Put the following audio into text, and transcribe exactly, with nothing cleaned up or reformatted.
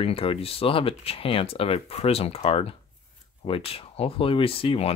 Green code, you still have a chance of a Prizm card, which hopefully we see one.